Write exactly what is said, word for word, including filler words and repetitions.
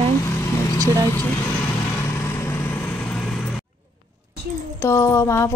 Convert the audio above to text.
ମୁଁ ଏଠି ଛିଡ଼ା ହେଇଛି। ତ ମା।